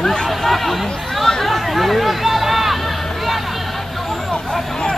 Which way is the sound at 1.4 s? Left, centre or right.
Centre.